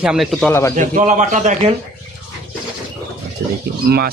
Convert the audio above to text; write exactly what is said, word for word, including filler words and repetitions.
আমরা একটু তলাবার দেখি। তলাবারটা দেখেন। আচ্ছা দেখি।